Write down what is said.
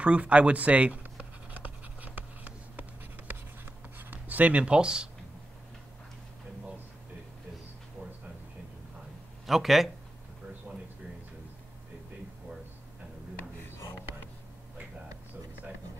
Proof, I would say same impulse. Impulse is force times the change in time. Okay. The first one experiences a big force and a really, really small time, like that. So the second